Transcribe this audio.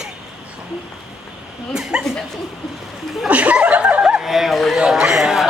โอเคขอบคุณครับ